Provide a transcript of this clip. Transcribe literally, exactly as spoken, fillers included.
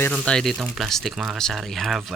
Meron tayo ditong plastic, mga kasari. Have.